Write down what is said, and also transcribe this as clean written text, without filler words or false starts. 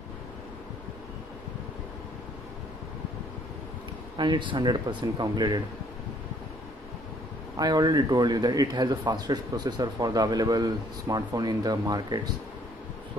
And it's 100% completed. I already told you that it has the fastest processor for the available smartphone in the markets.